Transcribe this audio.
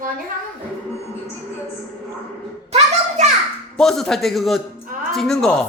많이 하는데. 자동차! 버스 탈 때 그거 찍는 거.